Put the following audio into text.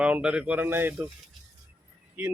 Boundary করে নাই, একটু। কি।